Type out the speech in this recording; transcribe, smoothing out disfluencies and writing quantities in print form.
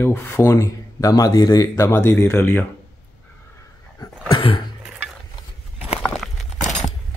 É o fone da madeira, da madeireira ali, ó.